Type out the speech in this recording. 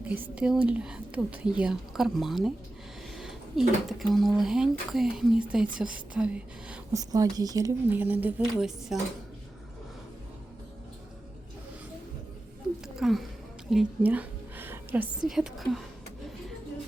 Такий стиль. Тут є кармани. І таке воно легеньке, мені здається, у складі є льон, я не дивилася. Така літня розцвітка.